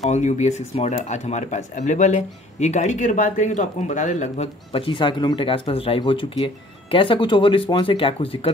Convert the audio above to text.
All new BS6 model आज हमारे पास available है। ये गाड़ी की अगर बात करेंगे तो आपको हम बता दें लगभग 25,000 किलोमीटर के आसपास ड्राइव हो चुकी है। कैसा कुछ ओवर रिस्पॉन्स है, क्या कुछ दिक्कत।